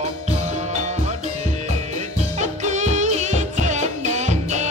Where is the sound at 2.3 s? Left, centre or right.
Right.